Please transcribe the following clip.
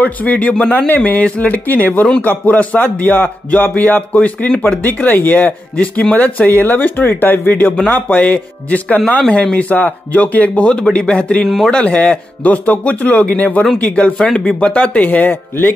Shorts video बनाने में इस लड़की ने वरुण का पूरा साथ दिया, जो अभी आपको स्क्रीन पर दिख रही है, जिसकी मदद से ये love story type video बना पाए, जिसका नाम है मीसा, जो कि एक बहुत बड़ी बेहतरीन मॉडल है। दोस्तों कुछ लोग इन्हें वरुण की गर्लफ्रेंड भी बताते हैं।